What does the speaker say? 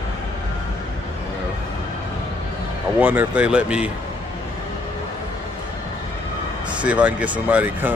I wonder if they let me see if I can get somebody to come.